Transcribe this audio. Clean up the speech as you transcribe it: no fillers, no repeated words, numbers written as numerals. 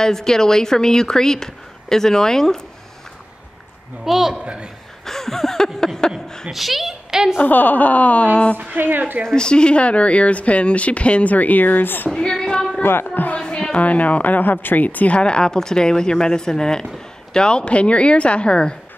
As get away from me, you creep, is annoying. No, well, she and Storm always hang out together. She had her ears pinned. She pins her ears. Did you hear me, Mom? What? I know. I don't have treats. You had an apple today with your medicine in it. Don't pin your ears at her.